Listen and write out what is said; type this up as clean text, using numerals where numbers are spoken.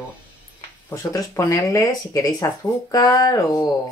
Vosotros ponerle si queréis azúcar o...